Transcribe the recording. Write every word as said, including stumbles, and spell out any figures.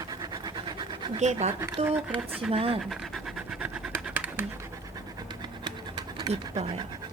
이게 맛도 그렇지만 이뻐요.